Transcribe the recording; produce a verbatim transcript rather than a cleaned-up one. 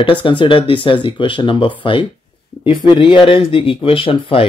Let us consider this as equation number five. If we rearrange the equation five,